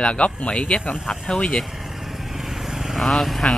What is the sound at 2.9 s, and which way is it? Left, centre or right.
Speech, centre.